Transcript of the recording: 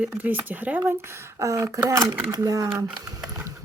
200 гривень. Крем для.